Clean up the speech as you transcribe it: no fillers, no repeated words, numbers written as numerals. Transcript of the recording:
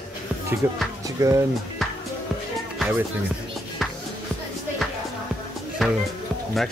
Chicken, everything. So Max.